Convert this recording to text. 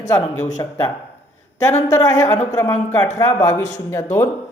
जाणून घेऊ शकता. त्यानंतर आहे अनुक्रमांक 182202.